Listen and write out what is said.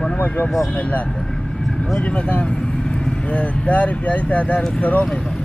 خونه ما جا باغ ملته. اونجا مثلا 10 روپیه تا 10 روز کرا میدن.